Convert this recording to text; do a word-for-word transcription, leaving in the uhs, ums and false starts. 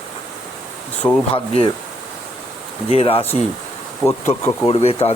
সৌভাগ্যের যে রাশি প্রত্যক্ষ করবে তা।